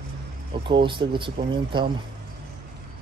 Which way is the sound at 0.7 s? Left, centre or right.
Centre.